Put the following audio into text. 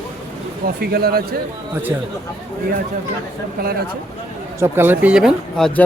Coffee colour আছে। আচ্ছা। এই আছে আপনার সব কালার আছে। সব কালার পেয়ে যাবেন। আর যারা